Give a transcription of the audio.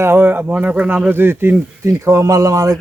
মনে করেন আমরা যদি তিন খাওয়া মারলাম, আরেক।